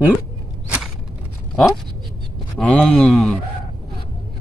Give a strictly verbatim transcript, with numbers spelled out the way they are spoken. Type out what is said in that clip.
Hmm? Oh? Mm.